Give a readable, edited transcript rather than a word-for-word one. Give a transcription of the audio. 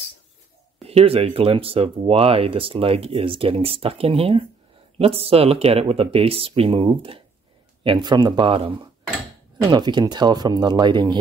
Here's a glimpse of why this leg is getting stuck in here. Let's look at it with the base removed and from the bottom. I don't know if you can tell from the lighting here.